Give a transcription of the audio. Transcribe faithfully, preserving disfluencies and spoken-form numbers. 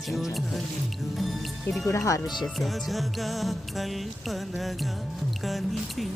ఇది కూడా హార్వెస్ట్ చేసేయచ్చు. కల్పనగా కనిపి.